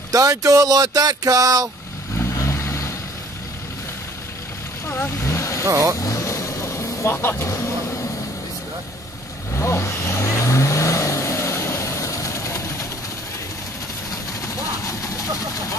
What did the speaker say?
Don't do it like that, Carl. All right. Fuck. Oh, shit.